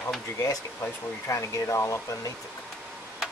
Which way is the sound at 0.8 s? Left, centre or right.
Left.